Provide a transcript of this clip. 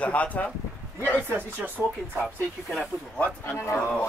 A hot tub? Yeah, it's your soaking tub. So you can put hot and cold.